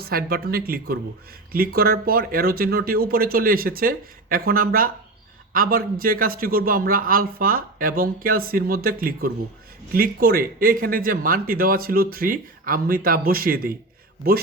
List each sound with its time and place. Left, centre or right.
0.0 s speech: right